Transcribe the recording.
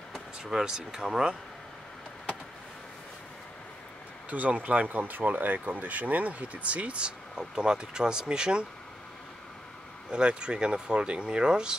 It's reversing camera. Two-zone climate control, air conditioning, heated seats, automatic transmission, electric and folding mirrors.